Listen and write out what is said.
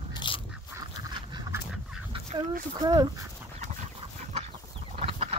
It was a crow.